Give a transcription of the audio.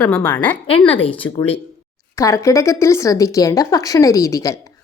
ക്രമമാണ് എണ്ണ തേച്ചു കുളി. കർക്കിടകത്തിൽ ശ്രദ്ധിക്കേണ്ട ഭക്ഷണരീതികൾ.